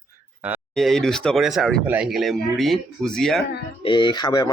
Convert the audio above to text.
এই দুষ্ট কৰি আছে। আৰু ইফালে আহি গ'লে মুড়ি ভুজিয়া, এই খাব।